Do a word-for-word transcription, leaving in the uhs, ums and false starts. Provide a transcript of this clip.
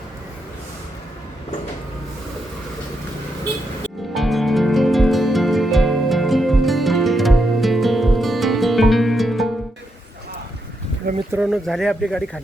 तर मित्रांनो, झाली आपली गाडी खाली.